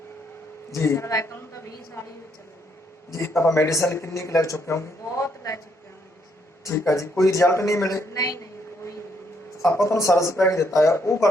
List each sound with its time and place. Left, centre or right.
0.7 s a woman's voice: left
3.1 s speech: left
6.7 s speech: left
9.6 s speech: left